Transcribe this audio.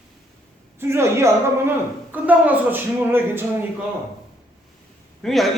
승준아, 이해 안 가면은 끝나고 나서 질문을 해. 괜찮으니까. 용이.